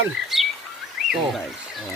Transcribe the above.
Oh. Guys. Oh.